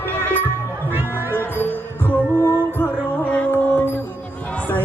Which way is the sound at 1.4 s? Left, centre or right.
Left.